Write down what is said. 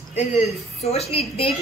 सोच ली, देख।